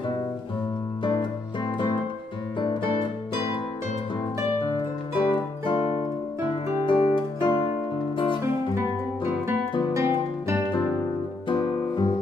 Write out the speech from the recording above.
(no speech)